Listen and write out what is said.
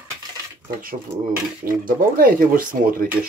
Так что добавляете, вы же смотрите,